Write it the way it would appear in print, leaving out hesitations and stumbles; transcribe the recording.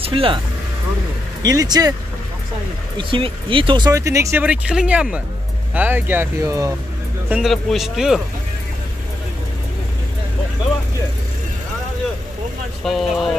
Puldan. Yilichi? 2097 Nexia 1 2 qilinganmi? Ha, gap yo'q. Tindirib qo'yishibdi-yu. Xo'p.